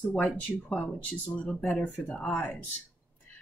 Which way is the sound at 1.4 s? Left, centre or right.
Left.